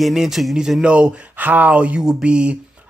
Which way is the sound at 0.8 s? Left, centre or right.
Centre.